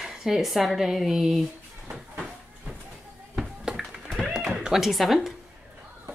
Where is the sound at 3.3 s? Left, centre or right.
Centre.